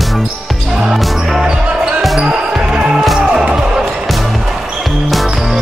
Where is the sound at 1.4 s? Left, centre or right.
Centre.